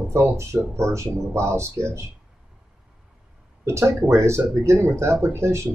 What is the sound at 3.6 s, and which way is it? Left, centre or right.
Speech, right.